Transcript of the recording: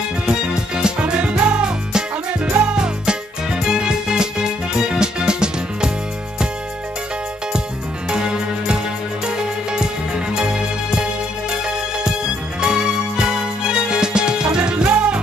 I'm in love. I'm in love. I'm in love.